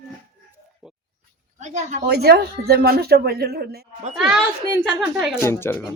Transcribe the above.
ওই যে মানুষটা বলল। 3-4 ঘন্টা হয়ে গেল। 3-4 ঘন্টা।